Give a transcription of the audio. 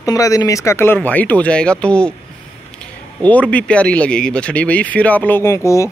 15 दिन में इसका कलर वाइट हो जाएगा तो और भी प्यारी लगेगी बछड़ी भाई। फिर आप लोगों को।